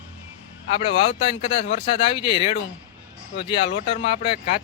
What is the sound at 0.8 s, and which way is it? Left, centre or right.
Speech, centre.